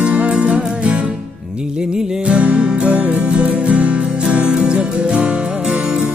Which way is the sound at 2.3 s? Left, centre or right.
Right.